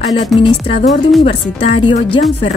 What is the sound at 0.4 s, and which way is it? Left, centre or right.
Music, left.